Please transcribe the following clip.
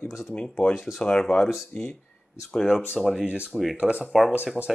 E você também pode selecionar vários e escolher a opção ali de excluir. Então dessa forma você consegue